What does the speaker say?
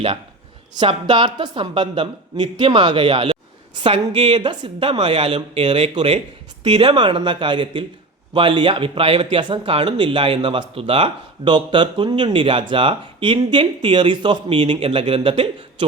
ശബ്ദാർത്ഥ സംബന്ധം നിത്യമാകയാലും സങ്കേത സിദ്ധമായാലും ഏറെക്കുറെ സ്ഥിരമാണെന്ന കാര്യത്തിൽ വലിയ അഭിപ്രായ വ്യത്യാസം കാണുന്നില്ല എന്ന വസ്തുത doctor Kunjunni Raja Indian theories of meaning എന്ന ഗ്രന്ഥത്തിൽ.